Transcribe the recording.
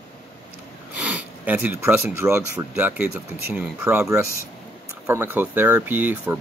Antidepressant drugs for decades of continuing progress. Pharmacotherapy for